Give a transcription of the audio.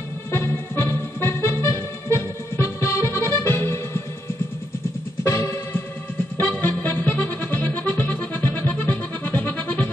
(no speech)